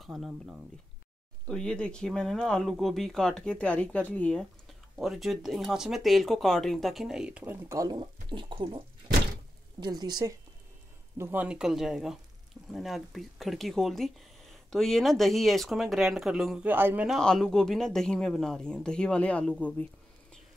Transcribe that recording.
खाना बनाऊंगी। तो ये देखिए मैंने ना आलू गोभी काट के तैयारी कर ली है और जो यहाँ से मैं तेल को काट रही हूँ ताकि ना ये थोड़ा निकालूँ, ये खोलूँ जल्दी से, धुआं निकल जाएगा। मैंने आग खिड़की खोल दी। तो ये ना दही है, इसको मैं ग्राइंड कर लूँगी क्योंकि आज मैं ना आलू गोभी ना दही में बना रही हूँ, दही वाले आलू गोभी।